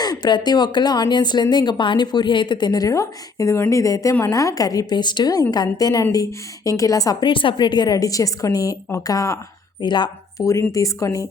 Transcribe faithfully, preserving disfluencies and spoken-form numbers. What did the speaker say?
ప్రతి ఒక్కరు ఆనియన్స్ లేనిదే ఇంకా పానీపూరి అయితే తినరు. ఇదిగోండి, ఇదైతే మన కర్రీ పేస్ట్. ఇంక అంతేనండి. ఇంక ఇలా సపరేట్ సపరేట్గా రెడీ చేసుకొని ఒక ఇలా పూరిని తీసుకొని.